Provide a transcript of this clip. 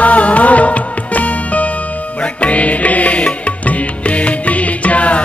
बटेरे।